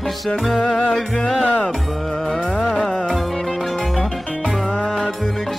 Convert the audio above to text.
Ξαναγαπάω, μα δεν.